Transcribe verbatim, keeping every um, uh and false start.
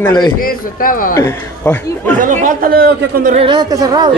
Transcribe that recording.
Le dije. Eso estaba. Y solo falta, le digo, que cuando regrese esté cerrado.